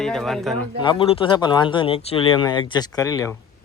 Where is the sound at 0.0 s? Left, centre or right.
Centre.